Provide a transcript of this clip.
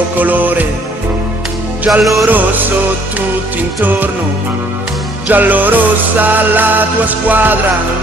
Colore, giallo-rosso tutti intorno, giallo-rossa la tua squadra.